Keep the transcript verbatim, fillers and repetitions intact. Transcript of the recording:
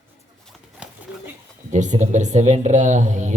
Jersey number seven ರ.